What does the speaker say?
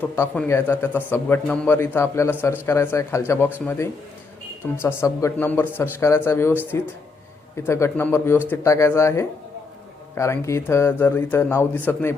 तो टाकून घ्यायचा. त्याचा सबगट नंबर इथं आपल्याला सर्च करायचा आहे. खालच्या बॉक्समध्ये तुमचा सबगट नंबर सर्च करायचा व्यवस्थित. इथं गट नंबर व्यवस्थित टाकायचा आहे, कारण की इथं जर इथं नाव दिसत नाही.